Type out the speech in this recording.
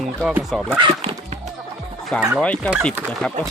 ก็กระสอบละ 390 นะครับก็